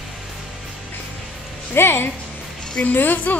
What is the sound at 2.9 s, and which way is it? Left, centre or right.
Speech, left.